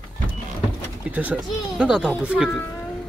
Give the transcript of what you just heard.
いってらっしゃい。なんであんたぶつけて。